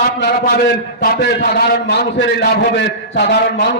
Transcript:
আপনারা পাবেন, তাতে সাধারণ মানুষেরই লাভ হবে, সাধারণ মানুষ।